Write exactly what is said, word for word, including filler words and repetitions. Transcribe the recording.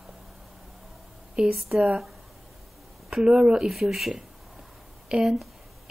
Is the pleural effusion, and.